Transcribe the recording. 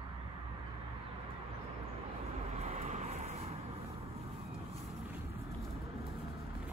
(no speech)